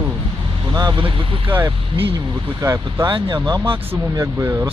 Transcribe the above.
Вона викликає, мінімум викликає питання, ну а максимум якби.